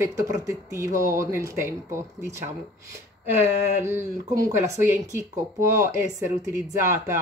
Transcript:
Effetto protettivo nel tempo, diciamo. Comunque la soia in chicco può essere utilizzata.